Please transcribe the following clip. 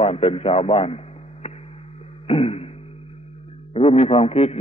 านเป็นชาวบ้าน หรือมีความคิด